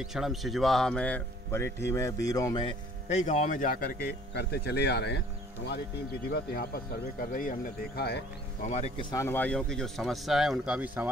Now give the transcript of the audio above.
हम सिजवाहा में, बरेठी में, बीरों में, कई गांवों में जाकर के करते चले आ रहे हैं। हमारी टीम विधिवत यहाँ पर सर्वे कर रही है। हमने देखा है तो हमारे किसान भाइयों की जो समस्या है उनका भी